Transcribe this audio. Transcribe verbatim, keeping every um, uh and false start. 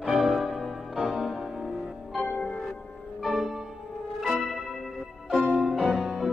(no speech)